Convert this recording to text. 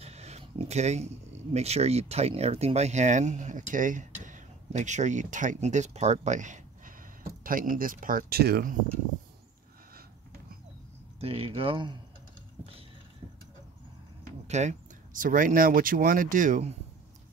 Okay, make sure you tighten everything by hand. Okay, make sure you tighten this part too. There you go. Okay, so right now what you want to do